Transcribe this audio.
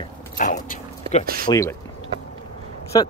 Out. Good. Leave it. Sit.